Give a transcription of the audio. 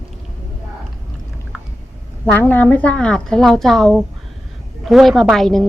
ล้างน้ำให้สะอาดแล้วเราจะเอา ถ้วยมาใบหนึ่ง